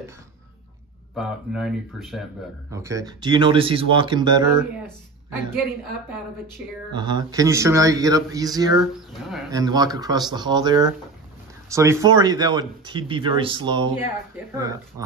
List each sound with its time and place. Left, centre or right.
1.1 s speech: centre
2.7 s speech: centre
6.9 s speech: centre